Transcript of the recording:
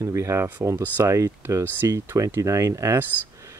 We have on the side the C29S.